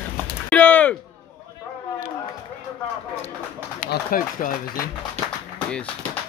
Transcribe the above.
No! Our coach driver's in. He is.